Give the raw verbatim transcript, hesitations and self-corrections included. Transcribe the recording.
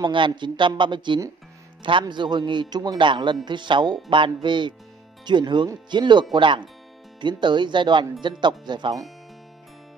một nghìn chín trăm ba mươi chín, tham dự hội nghị Trung ương Đảng lần thứ sáu bàn về chuyển hướng chiến lược của Đảng tiến tới giai đoạn dân tộc giải phóng.